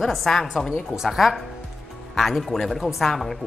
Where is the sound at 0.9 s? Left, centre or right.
Centre.